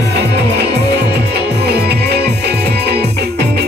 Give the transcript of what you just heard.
(no speech)